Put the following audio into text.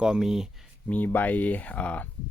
ก็มีใบ